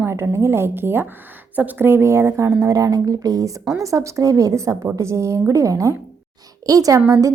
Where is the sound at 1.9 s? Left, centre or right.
Right.